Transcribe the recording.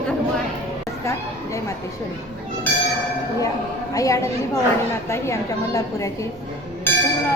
धर्म आहे. नमस्कार, जय मातेश्वरी. या आई आनंदी भवानी माता ही आमच्या मल्हारपुऱ्याची पूर्ण.